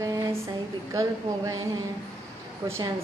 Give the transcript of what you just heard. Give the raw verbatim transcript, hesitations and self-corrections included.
गए हैं, सही विकल्प हो गए हैं, क्वेश्चन।